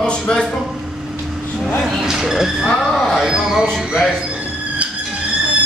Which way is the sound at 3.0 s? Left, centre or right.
Centre.